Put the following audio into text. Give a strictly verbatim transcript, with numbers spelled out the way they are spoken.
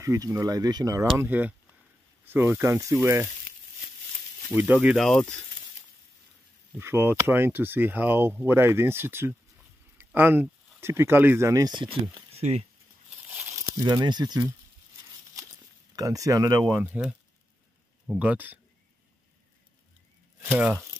Huge mineralization around here. So you can see where we dug it out before trying to see how, whether it's in situ. And typically it's an in situ. See, it's an in situ. You can see another one here. We got here.